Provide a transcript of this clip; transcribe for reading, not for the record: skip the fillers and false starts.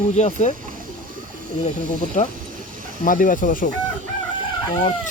বুঝে আছে। এই যে দেখেন কবুতরটা, মাদি বাচ্চা দর্শক। ওর।